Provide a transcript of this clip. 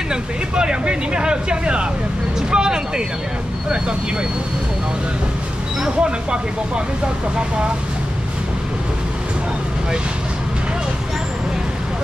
两块，一包两片，里面还有酱料啊，一包两块啦。我来装机会。那个货200块500，免收1300。哎。